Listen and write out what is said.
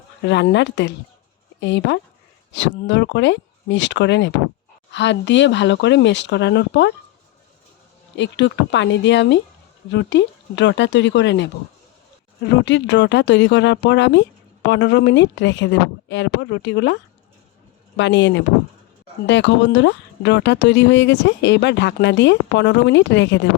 রান্নার তেল। এইবার সুন্দর করে মিক্সড করে নেব। হাত দিয়ে ভালো করে মিক্সড করানোর পর একটু একটু পানি দিয়ে আমি রুটির ড্রটা তৈরি করে নেব। রুটির ড্রটা তৈরি করার পর আমি 15 মিনিট রেখে দেব। এরপর রুটিগুলা বানিয়ে নেব। দেখো বন্ধুরা, ড্রটা তৈরি হয়ে গেছে। এবার ঢাকনা দিয়ে 15 মিনিট রেখে দেব।